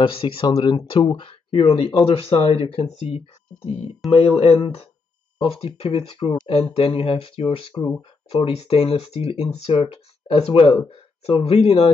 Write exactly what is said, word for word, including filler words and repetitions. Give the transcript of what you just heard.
Six hundred and two. Here on the other side you can see the male end of the pivot screw, and then you have your screw for the stainless steel insert as well. So really nice.